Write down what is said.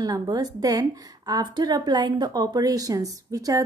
Numbers, then after applying the operations, which are